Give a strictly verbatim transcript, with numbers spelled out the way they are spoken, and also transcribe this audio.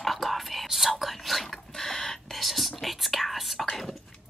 A coffee. So good. Like, this is, it's gas. Okay.